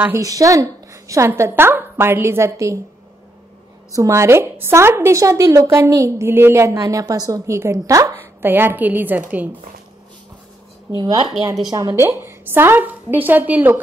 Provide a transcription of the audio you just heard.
काही क्षण शांतता पाळली जाते. सुमारे 60 देशातील लोकांनी दिलेल्या नाण्यापासून ही घंटा तयार केली जाते. न्यूयॉर्क या देशामध्ये 60 देशातील लोक.